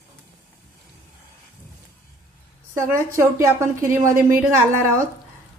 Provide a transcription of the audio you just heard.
सगळ्यात शेवटी आपण खिरीमध्ये मीठ घालणार आहोत.